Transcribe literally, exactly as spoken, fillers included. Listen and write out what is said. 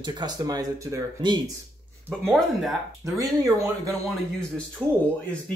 to customize it to their needs. But more than that, the reason you're gonna wanna use this tool is